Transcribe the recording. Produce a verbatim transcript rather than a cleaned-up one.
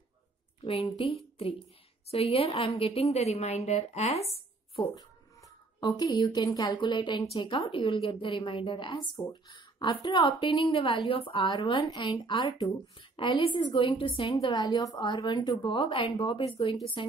twenty-three. So here I am getting the remainder as four. Okay, you can calculate and check out, you will get the remainder as four. After obtaining the value of R one and R two, Alice is going to send the value of R one to Bob and Bob is going to send